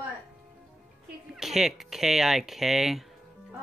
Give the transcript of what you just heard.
Kik, K-I-K.